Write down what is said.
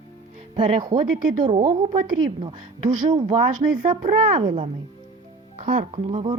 Переходити дорогу потрібно дуже уважно і за правилами, каркнула ворона.